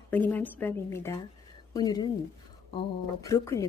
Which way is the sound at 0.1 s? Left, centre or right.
Centre.